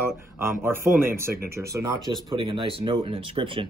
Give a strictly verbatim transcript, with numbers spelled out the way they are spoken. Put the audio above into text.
Um, our full name signature, so not just putting a nice note and inscription.